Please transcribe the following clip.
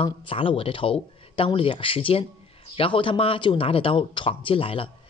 砸了我的头，耽误了点时间。然后他妈就拿着刀闯进来了。